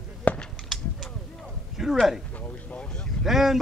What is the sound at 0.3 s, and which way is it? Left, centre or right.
Cap gun, left.